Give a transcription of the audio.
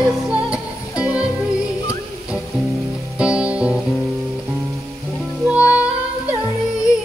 Wondering.